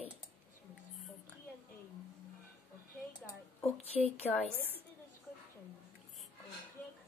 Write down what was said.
Okay, guys.